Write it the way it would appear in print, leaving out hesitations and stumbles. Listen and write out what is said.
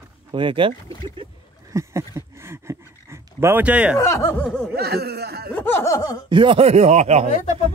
Coge aquel. Bawa chaya. Ya, ya, ya.